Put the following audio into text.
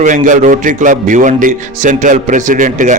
Vengal rotary club Bhiwandi central ప్రెసిడెంట్గా